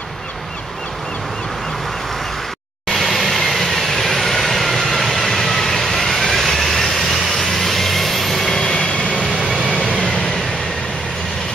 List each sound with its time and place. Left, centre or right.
2.9 s vehicle: centre
8.6 s vehicle: left